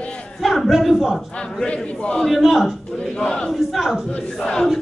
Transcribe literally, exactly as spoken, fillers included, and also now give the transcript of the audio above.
Say, I'm breaking forth. I'm breaking forth. To the north, to the south, to the.